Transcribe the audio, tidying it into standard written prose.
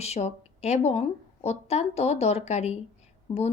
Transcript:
এবং অত্যন্ত দরকারি।